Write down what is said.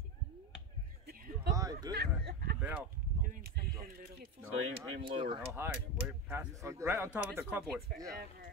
You high, good. Bell. Doing something little. No. So aim lower. No, high. Way past, right on top of the cardboard. Forever.